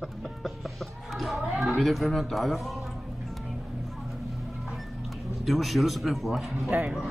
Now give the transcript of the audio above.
Bebida fermentada. Tem um cheiro super forte. Tem.